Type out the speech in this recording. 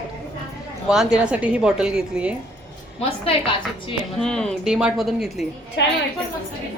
वाण देण्यासाठी ही बॉटल घेतली आहे. मस्त आहे, काचेची आहे, मस्त. डीमार्टमधून घेतली. छान वाटते.